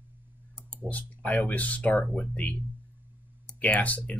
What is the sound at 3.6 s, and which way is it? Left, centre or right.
Speech, centre.